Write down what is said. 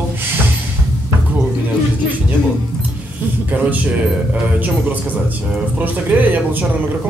Такого у меня в жизни еще не было. Короче, что могу рассказать? В прошлой игре я был черным игроком.